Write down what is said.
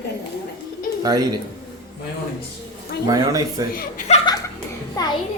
തൈര്, മയോണൈസ്. തൈര്.